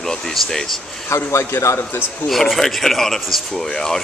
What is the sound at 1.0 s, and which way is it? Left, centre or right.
Speech, left.